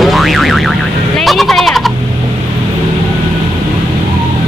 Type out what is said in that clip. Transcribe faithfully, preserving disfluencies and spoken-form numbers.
Nah ini sayang.